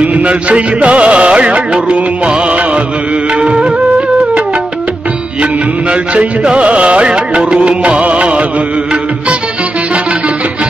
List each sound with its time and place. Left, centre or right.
0.0 s music: right
5.4 s music: right